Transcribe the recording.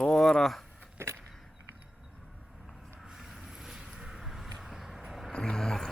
Тора. От.